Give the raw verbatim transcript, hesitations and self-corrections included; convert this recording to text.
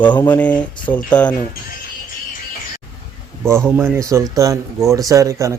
Bahmani సుల్తాను Bahmani సుల్తాన్ గూఢచారి కనక.